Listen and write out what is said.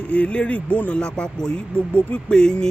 Eléri Ìgbónà lápapọ̀ yìí, gbogbo pípé yín.